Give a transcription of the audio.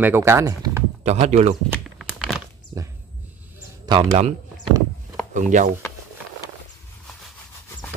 Mê câu cá này, cho hết vô luôn. Này, thơm lắm, hương dâu.